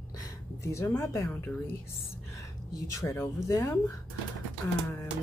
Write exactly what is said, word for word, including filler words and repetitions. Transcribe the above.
These are my boundaries. You tread over them. Um,